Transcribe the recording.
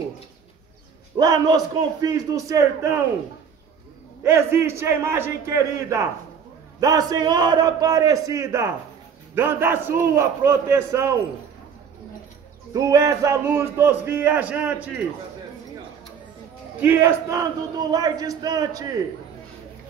Lá nos confins do sertão, existe a imagem querida da Senhora Aparecida, dando a sua proteção. Tu és a luz dos viajantes, que estando do lar distante,